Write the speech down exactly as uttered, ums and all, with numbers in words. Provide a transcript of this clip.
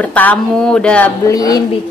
Bertamu udah beliin.